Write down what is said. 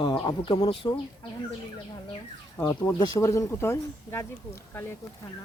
আপু কেমন আছো? আলহামদুলিল্লাহ ভালো। তোমার দেশের বাড়ি যেন কোথায়? গাজীপুর, কালিয়াকৈর থানা।